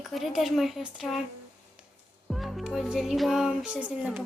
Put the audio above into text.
Korytarz moja siostra podzieliłam się z nim na.